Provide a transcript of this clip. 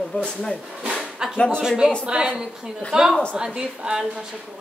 הכיבוש בישראל מבחינתו עדיף על מה שקורה.